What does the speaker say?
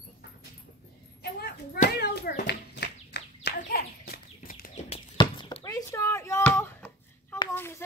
It went right over. Okay. Restart, y'all. How long is it?